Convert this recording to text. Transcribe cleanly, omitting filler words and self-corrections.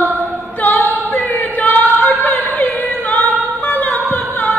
Dan tidak akan hilang malapetaka.